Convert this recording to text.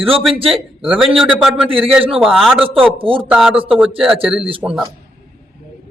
నిరూపించి revenue department irrigation ఆర్డర్స్తో, పూర్తి ఆర్డర్స్తో వచ్చి ఆ చర్యలు తీసుకుంటున్నారు.